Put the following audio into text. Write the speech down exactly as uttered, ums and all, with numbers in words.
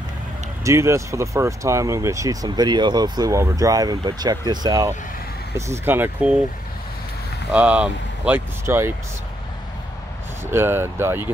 Do this for the first time. I'm gonna shoot some video hopefully while we're driving, but check this out. This is kinda cool. Um, I like the stripes. And uh, you can